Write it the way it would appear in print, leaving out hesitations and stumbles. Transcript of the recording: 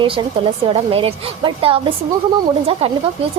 துளசியோட marriage. But அப்படி சுமூகமாக முடிஞ்சால் கண்டிப்பாக ஃபியூச்சர்.